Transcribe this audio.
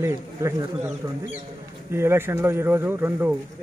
Election జరుగుతుంది. ఈ ఎలక్షన్లో ఈరోజు రెండు